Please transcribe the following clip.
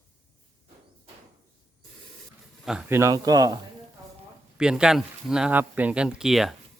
อ่ะพี่น้องก็ เปลี่ยนกันนะครับ เปลี่ยนกันเกียร์